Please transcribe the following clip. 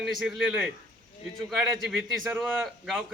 शिरलेलं आहे. इचुकाड्याची भीती सर्व गाव.